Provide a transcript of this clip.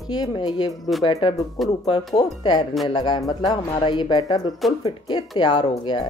देखिए मैं ये बैटर बिल्कुल ऊपर को तैरने लगा है, मतलब हमारा ये बैटर बिल्कुल फिट के तैयार हो गया है।